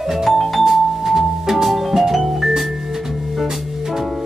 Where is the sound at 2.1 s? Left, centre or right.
Centre.